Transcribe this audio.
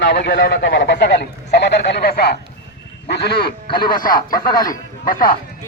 नावं घ्यायला नका मला. बसा खाली, समाधान खाली बसा. गुजली खाली बसा, बसा खाली बसा.